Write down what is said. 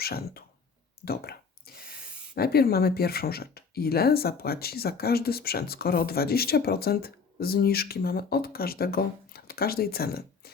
Sprzętu. Dobra. Najpierw mamy pierwszą rzecz. Ile zapłaci za każdy sprzęt, skoro 20% zniżki mamy od każdej ceny.